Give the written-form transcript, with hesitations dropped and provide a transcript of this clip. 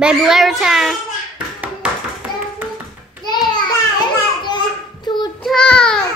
Baby Larry time.